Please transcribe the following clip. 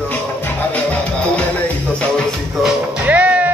Un meneíto sabrosito. Yeah.